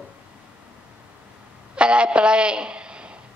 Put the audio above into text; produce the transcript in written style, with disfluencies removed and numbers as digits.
I like playing.